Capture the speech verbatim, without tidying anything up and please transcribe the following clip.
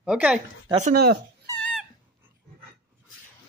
Okay, that's enough.